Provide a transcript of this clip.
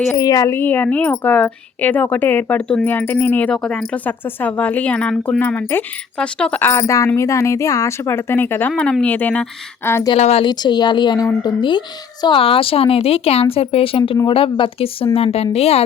చేయాలి అని ఒక ఏదో ఒకటి ఏర్పడుతుంది. అంటే నేను ఏదో ఒక దాంట్లో సక్సెస్ అవ్వాలి అని అనుకున్నామంటే ఫస్ట్ ఒక దాని మీద అనేది ఆశ పడితేనే కదా మనం ఏదైనా గెలవాలి, చెయ్యాలి అని ఉంటుంది. సో ఆశ అనేది క్యాన్సర్ పేషెంట్ని కూడా బతికిస్తుందంటండి.